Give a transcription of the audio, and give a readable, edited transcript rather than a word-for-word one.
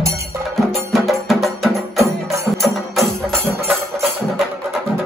(no speech)